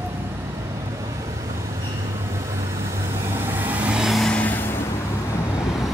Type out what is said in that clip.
(no speech)